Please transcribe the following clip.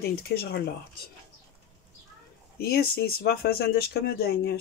De queijo ralado. E assim se vai fazendo as camadinhas.